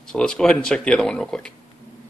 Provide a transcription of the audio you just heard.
So let's go ahead and check the other one real quick.